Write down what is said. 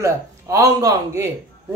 ஆங்காங்கே.